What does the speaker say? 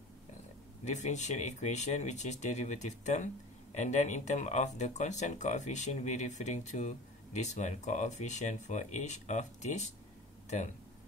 differential equation, which is derivative term, and then in terms of the constant coefficient, we referring to this one, coefficient for each of these term.